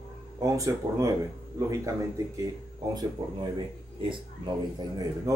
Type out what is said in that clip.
11 por 9. Lógicamente que 11 por 9 es 99.